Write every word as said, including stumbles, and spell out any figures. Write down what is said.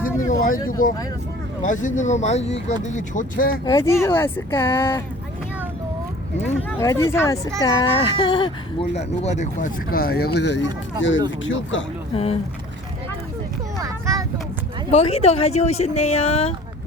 맛있는 거 많이 주고 맛있는 거 많이 주니까 되게 좋지? 어디서 왔을까? 아니요, 너. 응? 어디서 왔을까? 몰라, 누가 데리고 왔을까? 여기서 이- 여기 키울까? 어. 아까도 먹이도 가져오셨네요.